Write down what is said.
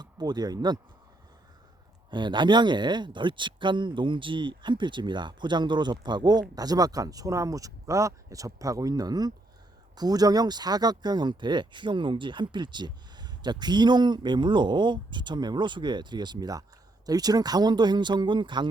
확보되어 있는 남양의 널찍한 농지 한 필지입니다. 포장도로 접하고 나지막한 소나무 숲과 접하고 있는 부정형 사각형 형태의 휴경농지 한 필지. 자, 귀농 매물로 추천 매물로 소개해 드리겠습니다. 자, 위치는 강원도 횡성군.